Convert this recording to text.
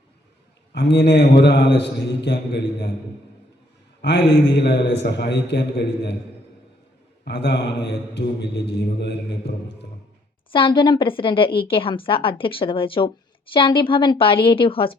അങ്ങനെ ഒരാളെ സ്നേഹിക്കാൻ കഴിഞ്ഞാൽ, ആ രീതിയിൽ അയാളെ സഹായിക്കാൻ കഴിഞ്ഞാൽ, അതാണ് ഏറ്റവും വലിയ ജീവകാരുണ്യ പ്രവർത്തനം. സാന്ത്വനം president E K Hamza അധ്യക്ഷത വഹിച്ചു. ശാന്തിഭവൻ പാലിയേറ്റീവ്.